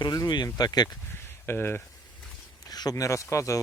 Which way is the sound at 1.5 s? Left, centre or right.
Left.